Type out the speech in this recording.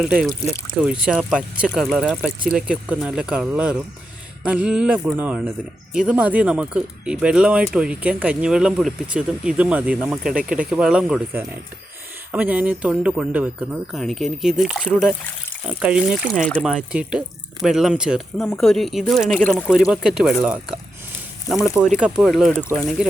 ചുവട്ടിലൊക്കെ ഒഴിച്ച് ആ പച്ച കളർ, ആ പച്ചിലയ്ക്കൊക്കെ നല്ല കളറും നല്ല ഗുണമാണിതിന്. ഇത് മതി നമുക്ക് ഈ വെള്ളമായിട്ട് ഒഴിക്കാൻ. കഞ്ഞിവെള്ളം പുളിപ്പിച്ചതും ഇത് മതി നമുക്ക് ഇടയ്ക്കിടയ്ക്ക് വളം കൊടുക്കാനായിട്ട്. അപ്പോൾ ഞാൻ ഈ തൊണ്ട് കൊണ്ട് വെക്കുന്നത് കാണിക്കാം. എനിക്കിത് ഇച്ചിരൂടെ കഴിഞ്ഞിട്ട് ഞാൻ ഇത് മാറ്റിയിട്ട് വെള്ളം ചേർത്ത് നമുക്കൊരു ഇത് വേണമെങ്കിൽ നമുക്കൊരു ബക്കറ്റ് വെള്ളമാക്കാം. നമ്മളിപ്പോൾ ഒരു കപ്പ് വെള്ളം എടുക്കുകയാണെങ്കിൽ.